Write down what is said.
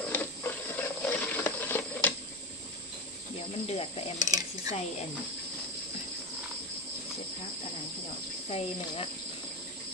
เดี๋ยวมันเดือดป้าแอมจั่งสิใส่ผักอันนั้นพี่น้อง ใส่เนื้อ